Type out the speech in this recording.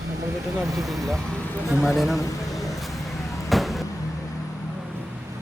നമ്മൾ പറ്റൊന്നും അടിച്ചിട്ടില്ല. ഹിമാലയനാണ്.